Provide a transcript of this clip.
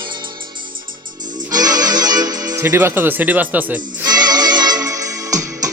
CD বাজতেছে, CD বাজতেছে।